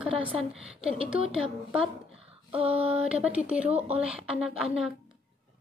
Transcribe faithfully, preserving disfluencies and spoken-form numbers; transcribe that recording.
Kekerasan, dan itu dapat uh, dapat ditiru oleh anak-anak.